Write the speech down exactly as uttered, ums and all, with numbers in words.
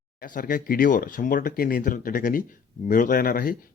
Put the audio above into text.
यासारख्या किडीवर शंभर टक्के नियंत्रण त्या ठिकाणी मिळवता येणार आहे.